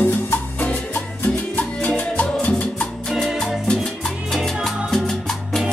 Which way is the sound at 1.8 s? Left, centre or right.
Left.